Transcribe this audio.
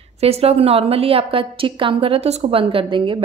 Face lock normally आपका ठीक काम कर रहा है तो उसको बंद कर देंगे।